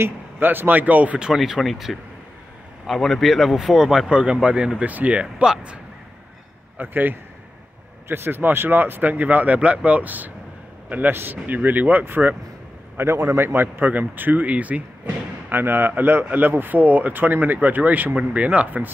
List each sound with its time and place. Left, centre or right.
0.0 s speech: right
1.2 s speech: centre
4.1 s speech: centre
4.8 s speech: right
6.8 s speech: right
9.1 s speech: right
11.1 s speech: right
11.4 s speech: right
12.9 s a man's voice: right
13.5 s speech: right
15.5 s speech: right